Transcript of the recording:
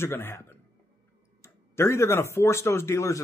Are going to happen. They're either going to force those dealers